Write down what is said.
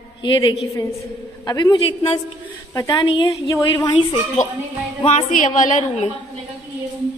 ये देखिए फ्रेंड्स, अभी मुझे इतना पता नहीं है, ये वही वहीं से वहाँ से ये वाला रूम है।